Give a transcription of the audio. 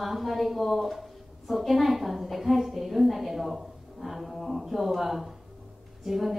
あんまりこうそっけない感じで返しているんだけど、今日は自分で。